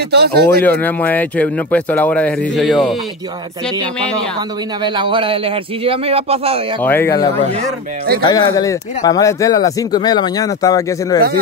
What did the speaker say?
Julio, no hemos hecho, no he puesto la hora de ejercicio yo. 7:30. Cuando vine a ver la hora del ejercicio ya me iba pasado. Ya. Oiga, pues. Oiga, para Estela, a las 5:30 de la mañana estaba aquí haciendo ejercicio.